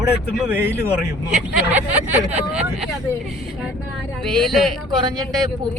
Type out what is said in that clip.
അവിടെ എത്തുമ്പോ വെയില് കുറയും. വെയില് കുറഞ്ഞിട്ട്.